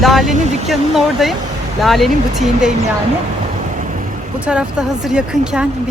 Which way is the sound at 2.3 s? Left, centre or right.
Right.